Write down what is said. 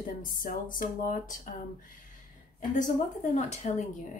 Themselves a lot, and there's a lot that they're not telling you.